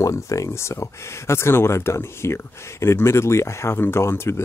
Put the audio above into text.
One thing. So that's kind of what I've done here. And admittedly, I haven't gone through the